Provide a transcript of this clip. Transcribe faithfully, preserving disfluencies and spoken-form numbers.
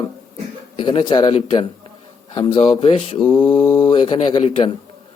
এখানে চার আলিফ টান। হামজা পেশ উ, এখানে এক আলিফ টান।